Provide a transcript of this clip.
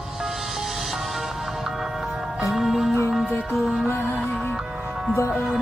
Em luôn nghiêng về tương lai và ở.